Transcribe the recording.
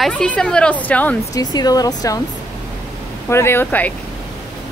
I see some little stones. Do you see the little stones? What do they look like?